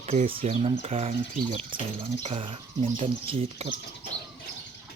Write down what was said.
คือเสียงน้ำค้างที่หยดใส่หลังคาเมนทัลชีตครับ